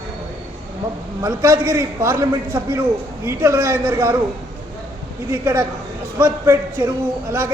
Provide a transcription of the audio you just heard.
Malkajgiri parliament సభ్యులు ఈటల రాజేందర్ గారు ఇది ఇక్కడ హస్మత్పేట్ చెరువు అలాగే.